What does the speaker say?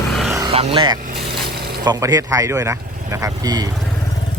ครั้งแรก ของประเทศไทยด้วยนะครับ ที่